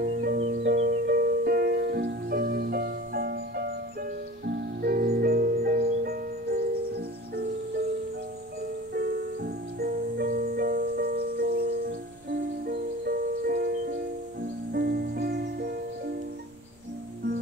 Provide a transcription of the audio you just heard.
(no speech)